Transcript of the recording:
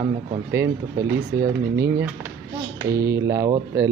Anda contento, feliz, ella es mi niña. Y la otra,